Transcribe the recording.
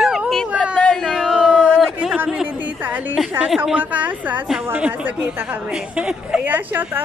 Kita tayo! Nakita kami ni Tita Alicia. Sa wakas, nakita kami. Ayan, shout out.